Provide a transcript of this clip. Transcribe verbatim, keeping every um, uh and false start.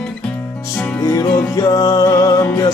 Στην μυρωδιά μιας.